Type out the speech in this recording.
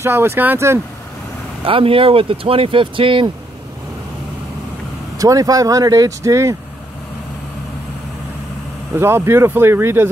Wisconsin. I'm here with the 2015 2500 HD. It was all beautifully redesigned.